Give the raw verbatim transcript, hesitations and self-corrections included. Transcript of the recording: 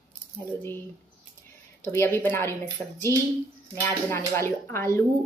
Hello जी, तो अभी अभी बना रही हूँ मैं सब्जी। मैं आज बनाने वाली हूँ आलू।